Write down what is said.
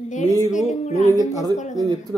మీరు నేను చెప్తున్నా.